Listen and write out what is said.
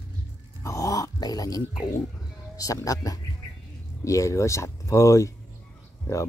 Đó, đây là những củ sâm đất nè, về rửa sạch phơi rồi.